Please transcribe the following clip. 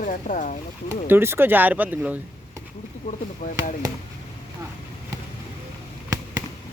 తుడుచుకో, జారిపోద్ది gloves. తుడుచు కొడుతుండు padding.